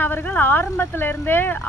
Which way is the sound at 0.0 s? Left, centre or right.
Left.